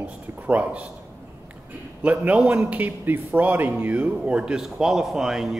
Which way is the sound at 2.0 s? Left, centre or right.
Centre.